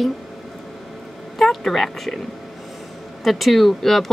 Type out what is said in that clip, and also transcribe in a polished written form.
That direction. The two